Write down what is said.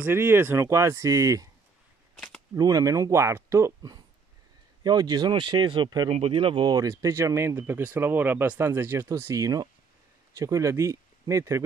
Serie sono quasi l'una meno un quarto e oggi sono sceso per un po' di lavori, specialmente per questo lavoro abbastanza certosino, cioè quello di mettere.